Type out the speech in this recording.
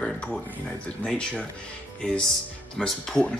Very important, you know, that nature is the most important.